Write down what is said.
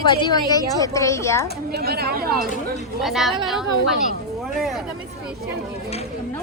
બધી વખતે છેતરાઈ ગયા અને આ પનીર. તમે સ્પેશિયલ.